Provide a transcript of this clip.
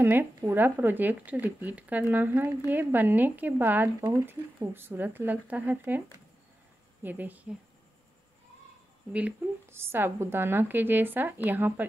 हमें पूरा project repeat करना है। ये बनने के बाद बहुत ही खूबसूरत लगता है फ्रेंड। ये देखिए बिल्कुल साबूदाना के जैसा। यहाँ पर।